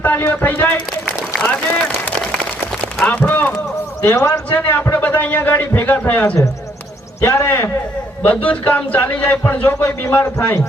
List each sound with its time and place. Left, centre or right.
0.0 s a man's voice: left
3.0 s a man's voice: centre
4.5 s a man's voice: left
7.2 s a man's voice: left
8.2 s a man's voice: centre